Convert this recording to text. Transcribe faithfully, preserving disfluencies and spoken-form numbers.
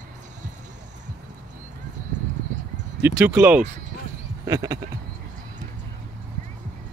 You're too close.